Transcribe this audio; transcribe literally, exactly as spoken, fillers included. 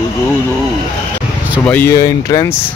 सो भाई ये एंट्रेंस।